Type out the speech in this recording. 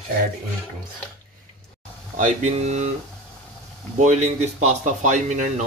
Add into. I've been boiling this pasta 5 minutes now.